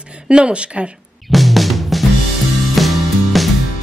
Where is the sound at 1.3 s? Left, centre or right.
Centre.